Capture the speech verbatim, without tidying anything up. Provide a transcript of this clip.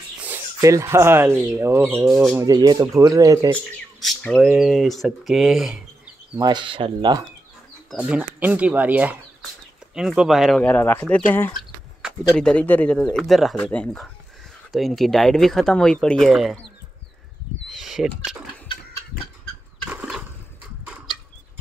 फ़िलहाल। ओहो मुझे ये तो भूल रहे थे, ओए सदके माशाल्लाह। तो अभी ना इनकी बारी है, तो इनको बाहर वगैरह रख देते हैं, इधर इधर इधर इधर इधर रख देते हैं इनको। तो इनकी डाइट भी ख़त्म हुई पड़ी है। शिट।